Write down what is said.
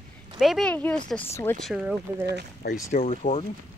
Maybe I used a switcher over there. Are you still recording?